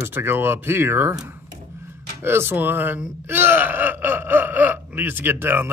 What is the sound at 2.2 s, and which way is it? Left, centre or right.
Speech, right.